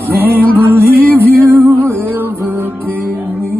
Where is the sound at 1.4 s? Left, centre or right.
Right.